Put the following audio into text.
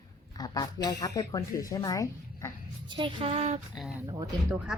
ตาพี่ไอครับเป็นคนถือใช่ไหม ใช่ครับ โนโอเตรียมตัวครับ